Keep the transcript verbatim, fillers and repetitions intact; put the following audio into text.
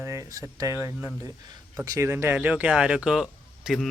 സെറ്റായി വരുന്നുണ്ട്. പക്ഷേ ഇതിന്റെ ഇലയൊക്കെ ആരൊക്കെ തിന്ന്.